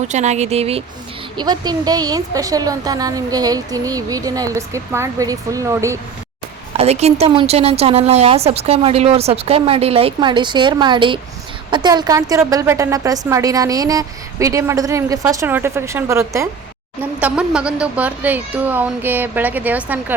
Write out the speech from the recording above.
ಚೆನ್ನಾಗಿದ್ದೀವಿ. ಇವತ್ತಿನ ಡೇ ಏನು ಸ್ಪೆಷಲ್ಲು ಅಂತ ನಾನು ನಿಮಗೆ ಹೇಳ್ತೀನಿ. ಈ ವಿಡಿಯೋನ ಎಲ್ಲರೂ ಸ್ಕಿಪ್ ಮಾಡಬೇಡಿ, ಫುಲ್ ನೋಡಿ. ಅದಕ್ಕಿಂತ ಮುಂಚೆ ನನ್ನ ಚಾನಲ್ನ ಯಾರು ಸಬ್ಸ್ಕ್ರೈಬ್ ಮಾಡಿಲ್ವೋ ಅವ್ರು ಸಬ್ಸ್ಕ್ರೈಬ್ ಮಾಡಿ, ಲೈಕ್ ಮಾಡಿ, ಶೇರ್ ಮಾಡಿ ಮತ್ತು ಅಲ್ಲಿ ಕಾಣ್ತಿರೋ ಬೆಲ್ ಬಟನ್ನ ಪ್ರೆಸ್ ಮಾಡಿ. ನಾನು ಏನೇ ವಿಡಿಯೋ ಮಾಡಿದ್ರು ನಿಮಗೆ ಫಸ್ಟ್ ನೋಟಿಫಿಕೇಷನ್ ಬರುತ್ತೆ. ನಮ್ಮ ತಮ್ಮನ ಮಗಂದು ಬರ್ತ್ಡೇ ಇತ್ತು. ಅವನಿಗೆ ಬೆಳಗ್ಗೆ ದೇವಸ್ಥಾನಕ್ಕೆ.